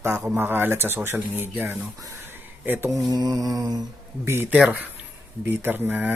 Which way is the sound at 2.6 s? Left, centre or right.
Right.